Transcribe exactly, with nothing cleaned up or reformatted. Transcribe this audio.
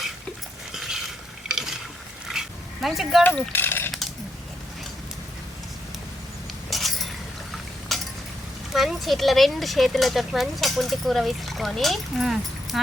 మంచిగా గడుగు. మంచి ఇట్లా రెండు చేతులతో మంచిగా పుంటి కూర విసుకొని.